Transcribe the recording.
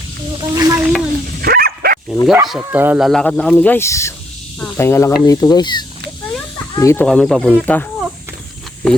Yan guys, at lalakad na kami guys. Pahinga lang kami dito guys. Dito kami papunta.